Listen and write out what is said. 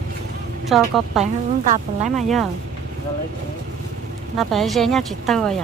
Cho có phải hướng ta phải lấy mà giờ. Là phải dễ nhau chỉ tơ vậy.